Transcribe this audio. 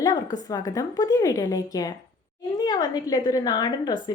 എല്ലാവർക്കും സ്വാഗതം പുതിയ വീഡിയോയിലേക്ക്. ഇന്ന് ഞാൻ വന്നിട്ടുള്ളത് ഒരു നാടൻ റെസിപ്പി.